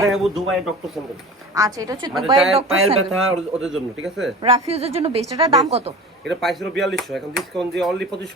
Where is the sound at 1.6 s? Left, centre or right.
Centre.